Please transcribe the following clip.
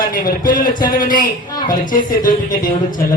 వారి పిల్లల చదువుని, వాళ్ళు చేసే డ్యూటీని దేవుడు చల్ల.